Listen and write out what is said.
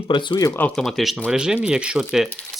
Працює в автоматичному режимі. Якщо ти